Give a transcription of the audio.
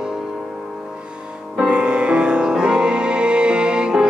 We'll linger.